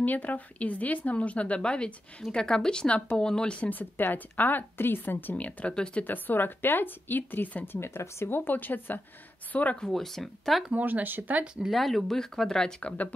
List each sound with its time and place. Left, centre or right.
0.0 s speech: left
3.7 s a woman's voice: left
5.3 s a woman's voice: left
7.7 s speech: left
8.5 s a woman's voice: left
9.8 s speech: centre
10.7 s speech: right
11.7 s speech: centre
12.8 s speech: left